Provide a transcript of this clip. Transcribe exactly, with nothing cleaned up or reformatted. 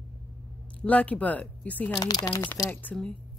Lucky Buck, you see how he got his back to me?